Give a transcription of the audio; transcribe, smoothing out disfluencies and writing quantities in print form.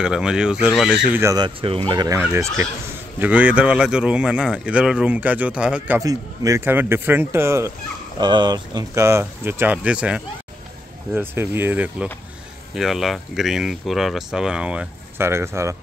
लग रहा है मुझे, उधर वाले से भी ज़्यादा अच्छे रूम लग रहे हैं मुझे इसके। जो कि इधर वाला जो रूम है ना, इधर वाले रूम का जो था काफ़ी मेरे ख्याल में डिफरेंट, और उनका जो चार्जेस हैं, जैसे भी ये देख लो, ये वाला ग्रीन पूरा रास्ता बना हुआ है सारा का सारा।